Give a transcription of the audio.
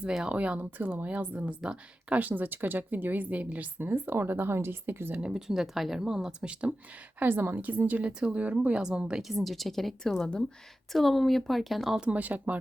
Veya Oya Hanım tığlama yazdığınızda karşınıza çıkacak videoyu izleyebilirsiniz. Orada daha önce istek üzerine bütün detaylarımı anlatmıştım. Her zaman iki zincirle tığlıyorum. Bu yazmamı da iki zincir çekerek tığladım. Tığlamamı yaparken Altın Başak.